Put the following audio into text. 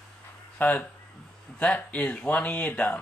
So that is one ear done.